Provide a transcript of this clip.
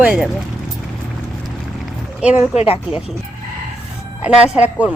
হয়ে যাবে। এভাবে করে ডাকি রাখি, নাড়াচাড়া করবো।